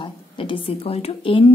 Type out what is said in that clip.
That is equal to N.